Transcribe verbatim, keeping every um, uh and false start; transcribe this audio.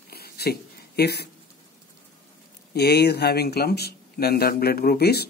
See, if A is having clumps, then that blood group is